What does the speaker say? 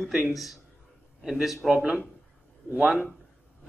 Things in this problem. One,